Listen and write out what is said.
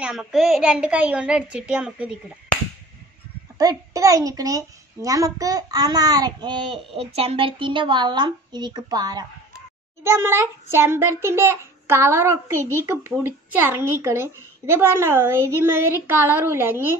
നമുക്ക് രണ്ട് കൈ കൊണ്ട് അടിച്ചിട്ട് നമുക്ക് ഇതിക്കിടാം. അപ്പൊ ഇട്ട് കഴിഞ്ഞിക്കണ്. നമുക്ക് ആ ചെമ്പരത്തിന്റെ വെള്ളം ഇതിക്ക് പാരാം. ഇത് നമ്മളെ ചെമ്പരത്തിന്റെ കളറൊക്കെ ഇതിക്ക് പൊടിച്ചിറങ്ങിക്കണ്. ഇത് പറഞ്ഞോ, ഇതിന്മേൽ കളറുമില്ല. ഇനി.